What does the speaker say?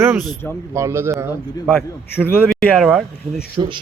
Musun? Cam gibi. Parladı ha. Bak şurada da bir yer var. Şimdi şu.